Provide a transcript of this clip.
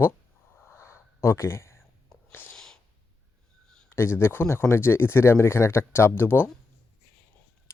ওকে, এই যে দেখুন, এখন এই যে ইথেরিয়ামের এখানে একটা চাপ দেব।